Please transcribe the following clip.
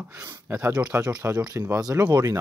Այդ հաջորդ, հաջորդ, հաջորդին վազելով օրինակ։